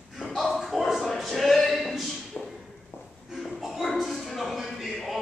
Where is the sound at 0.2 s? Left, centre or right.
Centre.